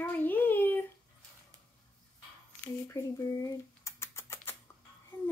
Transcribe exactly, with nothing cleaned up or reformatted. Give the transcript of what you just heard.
How are you? Are you a pretty bird?